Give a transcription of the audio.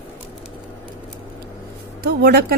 तो वो ढक्कन।